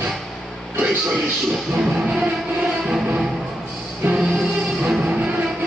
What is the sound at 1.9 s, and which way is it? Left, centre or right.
Music, centre.